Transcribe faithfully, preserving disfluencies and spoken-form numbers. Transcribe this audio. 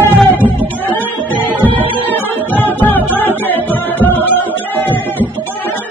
चलते हैं हम तो बाबा के भरोसे।